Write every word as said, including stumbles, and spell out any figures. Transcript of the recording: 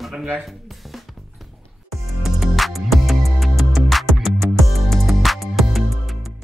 Makan guys.